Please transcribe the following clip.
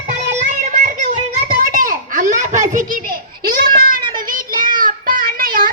தலையெல்லாம் இருமா இருக்கு, ஒழுங்கா தோடு. அம்மா பசிக்குது. இல்லம்மா, நம்ம வீட்ல அப்பா அண்ணா யாரும்.